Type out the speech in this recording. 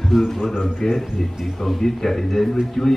Thương của đoàn kết thì chỉ còn biết chạy đến với Chúa.